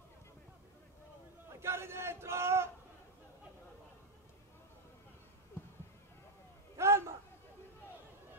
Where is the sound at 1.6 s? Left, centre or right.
Right.